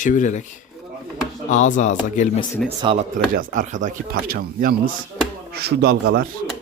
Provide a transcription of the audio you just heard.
Çevirerek ağız ağza gelmesini sağlattıracağız arkadaki parçanın. Yalnız şu dalgalar.